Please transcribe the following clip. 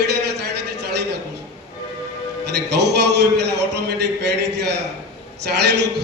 બૈડાના ચાયણાથી ચાળી નાખું છું અને ઘઉં વાવવું એ પહેલા ઓટોમેટિક પેણીથી આ ચાળેલું.